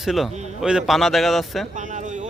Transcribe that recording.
ছিল, ওই যে পানা দেখা যাচ্ছে।